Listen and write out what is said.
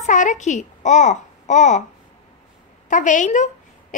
Passar aqui, ó, ó. Tá vendo?